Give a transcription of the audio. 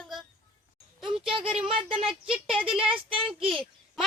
तुमच्या घरी मतदानात चिठ्ठ्या दिल्या असत्या की.